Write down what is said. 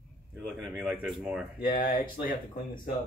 You're looking at me like there's more. Yeah, I actually have to clean this up.